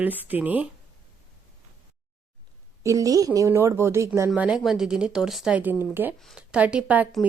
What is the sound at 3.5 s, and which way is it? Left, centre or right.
Speech, right.